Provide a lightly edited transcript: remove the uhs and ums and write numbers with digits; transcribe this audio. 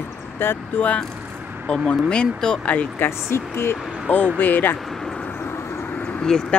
Estatua o monumento al cacique Oberá. Y está